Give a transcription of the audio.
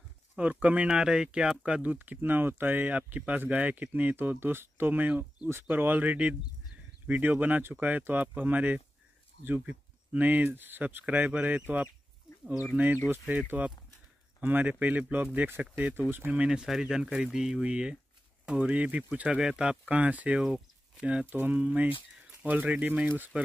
और कमेंट आ रहा है कि आपका दूध कितना होता है, आपके पास गाय कितनी है। तो दोस्तों मैं उस पर ऑलरेडी वीडियो बना चुका है, तो आप हमारे जो भी नए सब्सक्राइबर है तो आप और नए दोस्त है तो आप हमारे पहले ब्लॉग देख सकते हैं, तो उसमें मैंने सारी जानकारी दी हुई है। और ये भी पूछा गया था आप कहाँ से हो क्या, तो मैं ऑलरेडी उस पर।